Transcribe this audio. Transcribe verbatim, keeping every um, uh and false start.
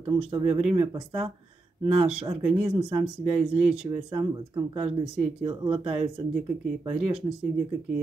Потому что во время поста наш организм сам себя излечивает, сам там каждый все эти латаются, где какие погрешности, где какие.